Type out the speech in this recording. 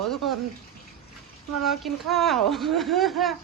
ทุกคน มารอกินข้าว